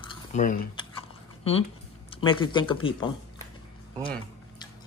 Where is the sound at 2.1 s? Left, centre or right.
Centre.